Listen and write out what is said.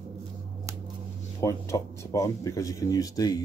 Point top to bottom, because you can use these.